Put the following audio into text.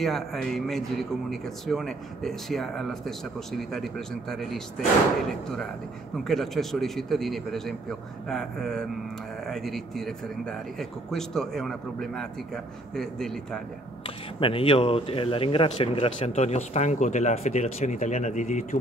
Ai mezzi di comunicazione sia alla stessa possibilità di presentare liste elettorali, nonché l'accesso dei cittadini per esempio ai diritti referendari. Ecco, questa è una problematica dell'Italia. Bene, io la ringrazio, ringrazio Antonio Stango della Federazione Italiana dei Diritti Umani.